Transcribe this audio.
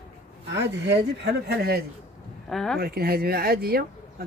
عاد هذه بحال هذه، ولكن هذه عادية.